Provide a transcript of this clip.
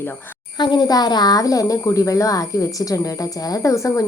അങ്ങനെ ഇതാ രാവിലെ തന്നെ കുടിവെള്ളം ആക്കി വെച്ചിട്ടുണ്ട് കേട്ടോ. ചില ദിവസം.